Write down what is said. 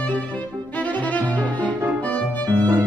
(no speech)